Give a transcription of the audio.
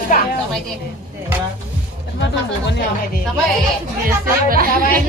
मा दंबावगोन?